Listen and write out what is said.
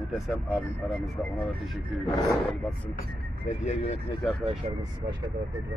Muhtesem abim aramızda, ona da teşekkür ediyoruz. El bassın. Ve diğer yönetimdeki arkadaşlarımız, başka tarafta.